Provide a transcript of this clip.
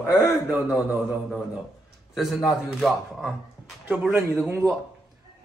哎，no no no no no no，this is not your job 啊，这不是你的工作。